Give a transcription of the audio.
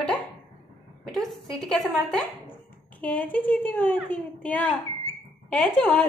बेटा बेटू सीटी कैसे मारते हैं? कैसे सीटी मारती बिटिया, ऐसे मार।